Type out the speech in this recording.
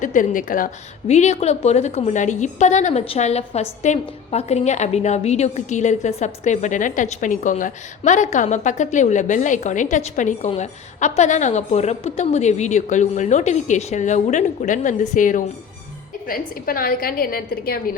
தெரிஞ்சுக்கலாம். வீடியோக்குள்ளே போகிறதுக்கு முன்னாடி இப்போ தான் நம்ம சேனலை ஃபஸ்ட் டைம் பார்க்குறீங்க அப்படின்னா வீடியோக்கு கீழே இருக்கிற சப்ஸ்கிரைப் பட்டனை டச் பண்ணிக்கோங்க. மறக்காமல் பக்கத்தில் உள்ள பெல் ஐக்கானை டச் பண்ணிக்கோங்க. அப்போ தான் நாங்கள் போடுற புத்தம் புதிய வீடியோக்கள் உங்கள் நோட்டிஃபிகேஷனில் உடனுக்குடன் வந்து சேரும். ஃப்ரெண்ட்ஸ், இப்போ நான் அதுக்காண்டி என்ன எடுத்திருக்கேன் அப்படின்னா